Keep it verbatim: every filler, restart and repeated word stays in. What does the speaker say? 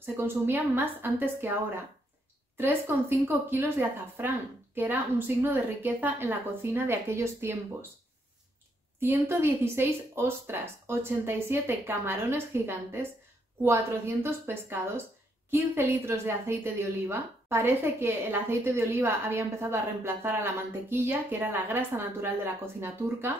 Se consumían más antes que ahora. tres coma cinco kilos de azafrán, que era un signo de riqueza en la cocina de aquellos tiempos. ciento dieciséis ostras, ochenta y siete camarones gigantes, cuatrocientos pescados, quince litros de aceite de oliva. Parece que el aceite de oliva había empezado a reemplazar a la mantequilla, que era la grasa natural de la cocina turca.